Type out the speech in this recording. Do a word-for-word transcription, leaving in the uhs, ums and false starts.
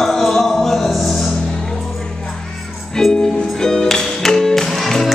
Go along with us.